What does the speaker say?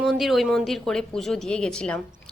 মন্দির ওই মন্দির করে পুজো দিয়ে গেছিলাম।